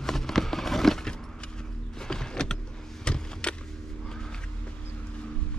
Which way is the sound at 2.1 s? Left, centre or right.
Left.